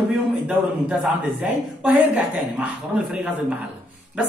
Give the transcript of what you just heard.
بيهم الدوري الممتاز عامل إزاي، وهيرجع تاني مع احترامي لفريق غزل المحلة. بس.